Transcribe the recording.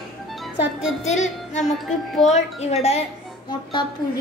സത്യത്തിൽ നമുക്കിപ്പോൾ ഇവിടെ മുട്ട.